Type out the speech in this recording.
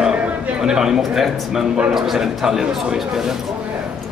Ja, ni vann ju med 8-1, men var det några speciella detaljer och så i spelet?